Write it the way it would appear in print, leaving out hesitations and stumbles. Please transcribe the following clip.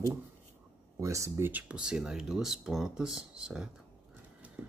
USB tipo C nas duas pontas, certo?